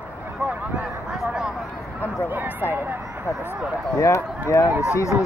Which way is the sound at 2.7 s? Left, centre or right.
Right.